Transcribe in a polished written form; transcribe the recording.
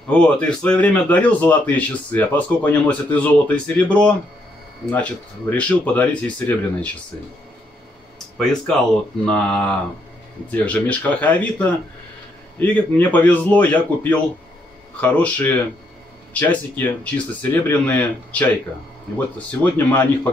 Вот, и в свое время дарил золотые часы, а поскольку они носят и золото, и серебро, значит, решил подарить ей серебряные часы. Поискал вот на тех же мешках Авито, и мне повезло, я купил хорошие часики, чисто серебряные, «Чайка». И вот сегодня мы о них поговорим.